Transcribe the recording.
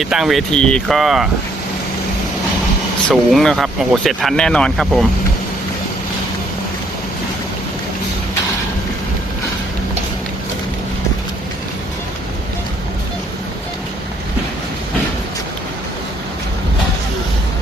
ตั้งเวทีก็ สูงนะครับ โอ้โห เสร็จทันแน่นอนครับผม